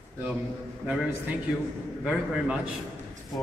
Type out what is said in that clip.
Marius, thank you very, very much.